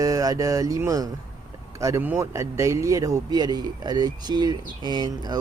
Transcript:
Ada lima. Ada mode, ada daily, ada hobby, ada chill and.